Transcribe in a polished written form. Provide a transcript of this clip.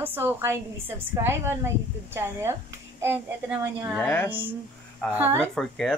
So, kindly subscribe on my YouTube channel. And ito naman yung aking Do not forget.